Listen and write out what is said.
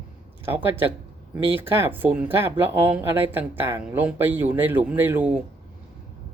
เขาก็จะมีคราบฝุ่นคราบละอองอะไรต่างๆ ลงไปอยู่ในหลุมในรู